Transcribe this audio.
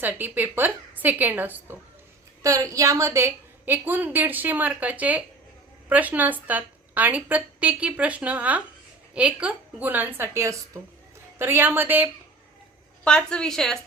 साठी paper second असतो. तर यामध्ये एकूण 150 मार्काचे प्रश्न असतात आणि प्रत्येकी प्रश्न हा एक गुणांसाठी असतो. तर यामध्ये पाच विषय असतात.